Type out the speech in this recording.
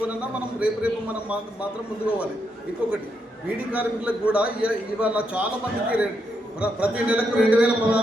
మనం రేపు రేపు మనం మాత్రం ముందుకు పోవాలి. ఇంకొకటి, బీడీ కార్మికులకు కూడా ఇవాళ చాలా మందికి ప్రతి నెలకు 2016.